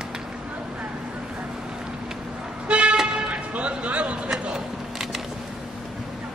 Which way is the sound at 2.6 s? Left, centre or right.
Right.